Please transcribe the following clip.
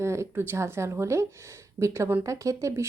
একটু ঝাল ঝাল হলে বিট লবণটা খেতে।